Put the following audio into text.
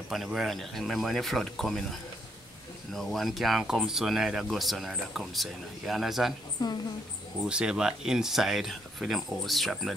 On the veranda. Remember when the flood come, you know. No one can come so neither go so neither come so, you know. You understand? Mm-hmm. Whosoever inside for them house trap no.